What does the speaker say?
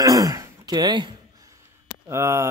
Okay.